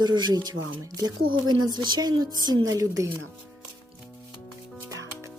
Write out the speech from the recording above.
Дорожить вами, для кого ви надзвичайно цінна людина. Так.